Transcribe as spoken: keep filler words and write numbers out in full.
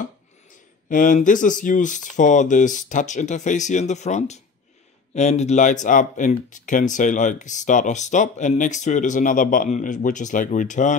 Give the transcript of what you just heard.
And this is used for this touch interface here in the front. And it lights up and can say like start or stop. And next to it is another button which is like return.